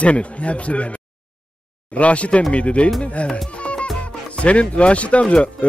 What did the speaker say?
Senin. Hepsi benim. Raşit emmiydi değil mi? Evet. Senin Raşit amca.